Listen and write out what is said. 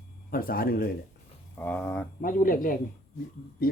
พรรษาหนึ่งเลยแหละ อ๋อ มาอยู่แรกๆนี่ ปี